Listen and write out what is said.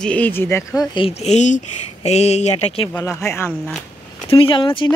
এই যে দেখো, এই এই এই ইয়াটাকে বলা হয় আলনা। তুমি জানলা চিনো?